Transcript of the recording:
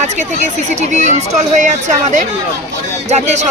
আজকে থেকে CCTV install হয়ে যাচ্ছে আমাদের, যাতে।